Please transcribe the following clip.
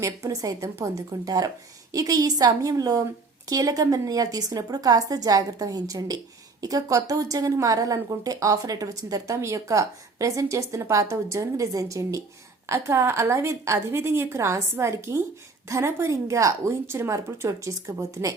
మెప్పును సైతం పొందుకుంటారు. ఇక ఈ సమయంలో కీలక నిర్ణయాలు తీసుకున్నప్పుడు కాస్త జాగ్రత్త వహించండి. ఇక కొత్త ఉద్యోగానికి మారాలనుకుంటే ఆఫర్ లెటర్ వచ్చిన తర్వాత మీ యొక్క ప్రజెంట్ చేస్తున్న పాత ఉద్యోగానికి రిజైన్ చేయండి. ఇక అలాగే అదేవిధంగా ఈ యొక్క రాశి వారికి ధనపరంగా ఊహించిన మార్పులు చోటు చేసుకోబోతున్నాయి.